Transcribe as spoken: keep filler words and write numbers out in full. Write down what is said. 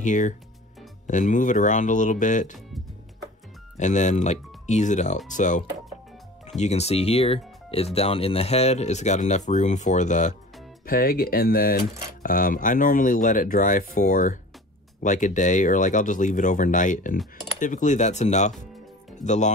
Here, then move it around a little bit, and then like ease it out. So you can see here, it's down in the head. It's got enough room for the peg, and then um, I normally let it dry for like a day, or like I'll just leave it overnight, and typically that's enough. The long